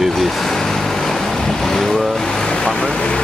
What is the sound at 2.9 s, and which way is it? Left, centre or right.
Speech, left.